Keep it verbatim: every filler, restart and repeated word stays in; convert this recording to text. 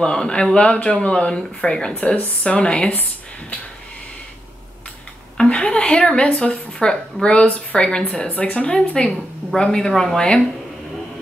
Malone. I love Jo Malone fragrances, so nice. I'm kind of hit or miss with fr rose fragrances. Like sometimes they rub me the wrong way.